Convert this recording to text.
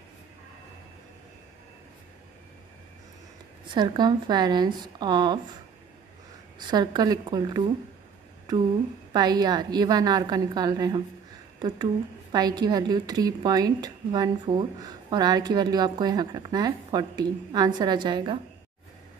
Circumference of circle equal to 2 pi r, ये 1 are का निकाल रहे हैं हम, तो 2 पाई की वैल्यू 3.14 और आर की वैल्यू आपको यहाँ रखना है 14, आंसर आ जाएगा।